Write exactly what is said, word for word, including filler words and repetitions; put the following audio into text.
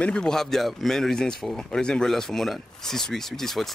Many people have their main reasons for raising broilers for more than six weeks, which is forty.